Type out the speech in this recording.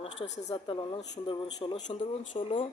লঞ্চটা হচ্ছে যাত্রা লঞ্চ সুন্দরবন 16। সুন্দরবন 16।